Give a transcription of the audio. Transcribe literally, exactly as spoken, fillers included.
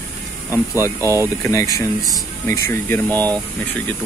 Unplug all the connections. Make sure you get them all. Make sure you get the